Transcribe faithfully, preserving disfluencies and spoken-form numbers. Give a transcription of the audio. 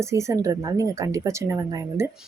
சீசன்றதுனால நீங்கள் கண்டிப்பாக சின்ன வெங்காயம் வந்து.